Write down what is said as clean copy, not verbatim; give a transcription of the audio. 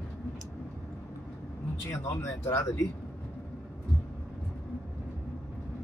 Não tinha nome na entrada ali.